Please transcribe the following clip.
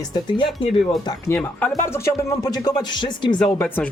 Niestety jak nie było, tak nie ma. Ale bardzo chciałbym wam podziękować wszystkim za obecność.